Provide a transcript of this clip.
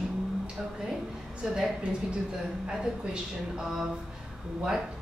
Okay, so that brings me to the other question of what